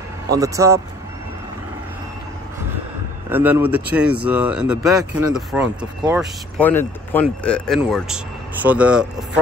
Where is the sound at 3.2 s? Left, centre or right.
Centre.